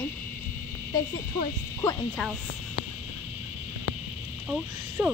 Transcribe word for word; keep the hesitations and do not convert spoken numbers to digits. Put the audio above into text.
Face it towards Quentin's house. I'll show.